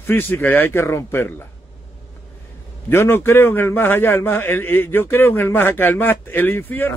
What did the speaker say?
Física y hay que romperla. Yo no creo en el más allá, yo creo en el más acá, el infierno.